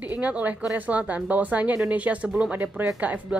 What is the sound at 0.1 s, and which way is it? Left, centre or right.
A woman's voice, right.